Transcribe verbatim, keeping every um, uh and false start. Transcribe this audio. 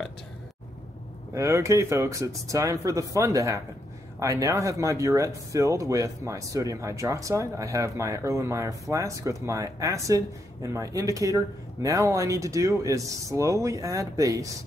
Okay folks, it's time for the fun to happen. I now have my burette filled with my sodium hydroxide. I have my Erlenmeyer flask with my acid and my indicator. Now all I need to do is slowly add base.